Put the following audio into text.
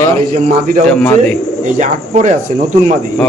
আর এই যে মাদিটা হচ্ছে, মাদি। এই যে 8 পরে আছে নতুন মাদি।